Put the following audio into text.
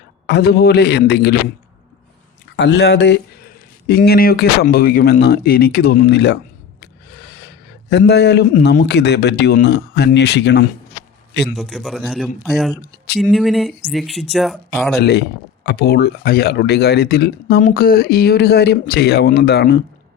അതുപോലെ എന്തെങ്കിലും. അല്ലാതെ ഇങ്ങനെയൊക്കെ സംഭവിക്കുമെന്ന് എനിക്ക് തോന്നുന്നില്ല. എന്തായാലും നമുക്കിതേപ്പറ്റി ഒന്ന് അന്വേഷിക്കണം. എന്തൊക്കെ പറഞ്ഞാലും അയാൾ ചിന്നുവിനെ രക്ഷിച്ച ആളല്ലേ. അപ്പോൾ അയാളുടെ കാര്യത്തിൽ നമുക്ക് ഈ ഒരു കാര്യം ചെയ്യാവുന്നതാണ്.